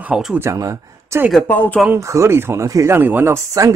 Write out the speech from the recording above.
好处讲呢，这个包装盒里头呢，可以让你玩到3个。